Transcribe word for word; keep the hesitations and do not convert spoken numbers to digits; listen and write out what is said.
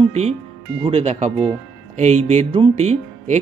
ঘুরে দেখাবো। এই বেডরুমটি।